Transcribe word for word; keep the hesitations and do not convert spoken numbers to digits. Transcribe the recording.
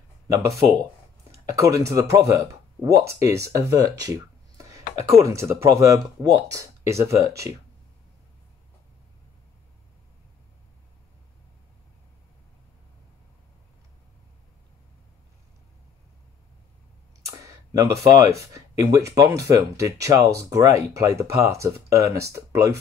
Number four. According to the proverb, what is a virtue? According to the proverb, what is a virtue? Number five. In which Bond film did Charles Gray play the part of Ernest Blofeld?